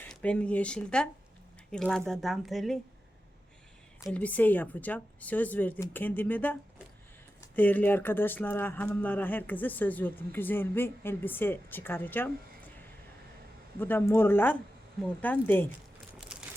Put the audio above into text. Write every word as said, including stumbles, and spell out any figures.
Ben yeşilden İrlanda danteli elbise yapacağım. Söz verdim kendime de. Değerli arkadaşlara, hanımlara, herkese söz verdim. Güzel bir elbise çıkaracağım. Bu da morlar. Mordan değil.